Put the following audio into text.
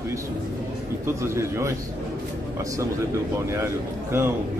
Isso em todas as regiões. Passamos aí pelo Balneário Cão,